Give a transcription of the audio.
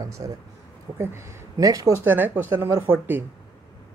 Answer है। Okay, next question है question number 14।